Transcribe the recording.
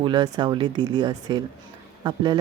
फुलं, सावली दिली असेल. आपल्याला.